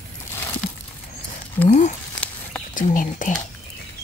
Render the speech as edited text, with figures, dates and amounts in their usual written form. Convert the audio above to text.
โอ้ จังแน่นแท้